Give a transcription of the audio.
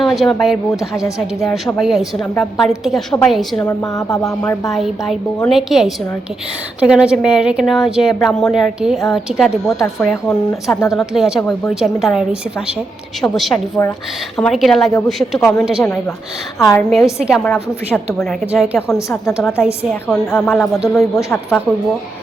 যে আমার ভাইয়ের বউ দেখা যায় সাইডে, আর সবাই আইসুন, আমরা বাড়ির থেকে সবাই আইসুন, আমার মা বাবা, আমার ভাই, ভাইয়ের বউ অনেকেই আইসুন আর কি। তো এখানে যে মেয়ের এখানে যে ব্রাহ্মণে আর কি টিকা দিব, তারপরে এখন সাধনা তলাত লইয়া যাব। ওই যে আমি দাঁড়ায় রয়েছি পাশে সবুজ শাড়ি পরা, আমার কিরা লাগে অবশ্যই একটু কমেন্টে জানাইবা। আর মেয়ে হয়েছে কি আমার আপন ফিসাত্ত বোন আর কি। যাই হোক, এখন সাধনা তলাত আইছে, এখন মালা বদল হইব, সাত পাক হইব।